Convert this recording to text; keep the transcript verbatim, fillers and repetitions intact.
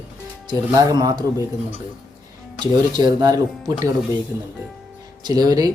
ചെറുനാരങ്ങ മാത്രം ഉപയോഗിക്കുന്നുണ്ട്. ചിലവർ ചെറുനാരങ്ങ ഉപ്പിട്ട് ഉപയോഗിക്കുന്നുണ്ട്. ചിലവർ.